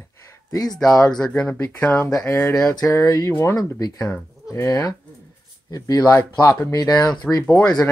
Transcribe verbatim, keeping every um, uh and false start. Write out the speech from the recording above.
These dogs are gonna become the Airedale Terrier you want them to become. Yeah. It'd be like plopping me down three boys and